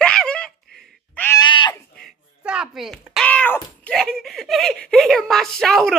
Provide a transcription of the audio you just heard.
Stop it. Ow! He hit my shoulder.